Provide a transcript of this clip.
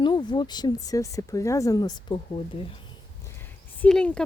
Ну, в общем, це все пов'язано з погодою. Сіленька.